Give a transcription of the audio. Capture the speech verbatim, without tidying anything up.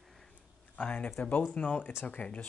And if they're both null, it's okay. Just